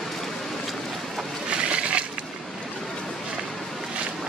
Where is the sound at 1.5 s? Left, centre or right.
Right.